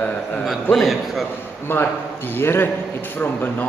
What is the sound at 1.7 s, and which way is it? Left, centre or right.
A man's voice, left.